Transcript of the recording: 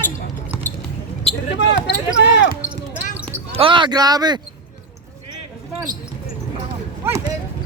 Diretso mo! Diretso mo! Ah, grabe.